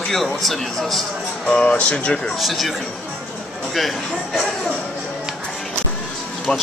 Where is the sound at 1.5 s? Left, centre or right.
Left.